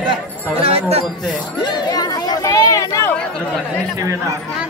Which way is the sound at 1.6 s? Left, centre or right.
Left.